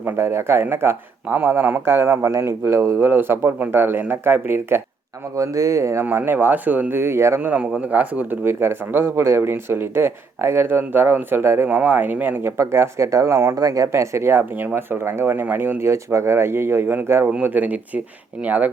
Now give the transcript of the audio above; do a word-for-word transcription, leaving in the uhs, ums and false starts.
பண்ணுறாரு. அக்கா என்னக்கா மாமா தான் நமக்காக தான் பண்ணேன்னு இவ்வளோ இவ்வளோ சப்போர்ட் பண்ணுறாருல, என்னக்கா இப்படி இருக்க? நமக்கு வந்து நம்ம அண்ணன் வாசு வந்து இறந்தும் நமக்கு வந்து காசு கொடுத்துட்டு போயிருக்காரு, சந்தோஷப்படு அப்படின்னு சொல்லிட்டு அதுக்கடுத்து வந்து துரை வந்து சொல்கிறாரு, மாமா இனிமேல் எனக்கு எப்போ காசு கேட்டாலும் நான் உன்ட்ட தான் கேட்பேன் சரியா அப்படிங்கிற மாதிரி சொல்கிறாங்க. உடனே மணி வந்து யோசிச்சு பார்க்குறாரு, ஐயையோ இவனுக்கு வேறு உண்மை தெரிஞ்சிடுச்சு, இனி அதை.